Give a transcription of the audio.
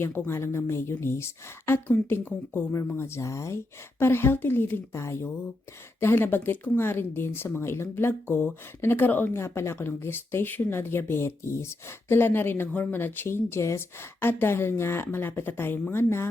Ko nga lang ng mayonnaise at kunting cucumber, mga jay, para healthy living tayo. Dahil nabanggit ko nga rin din sa mga ilang vlog ko na nagkaroon nga pala ako ng gestational diabetes, dala na rin ng hormonal changes at dahil nga malapit na tayong manganak.